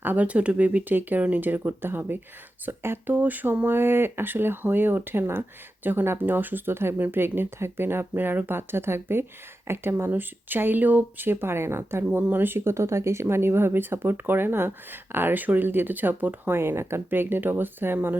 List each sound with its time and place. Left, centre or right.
0.0 s speech: right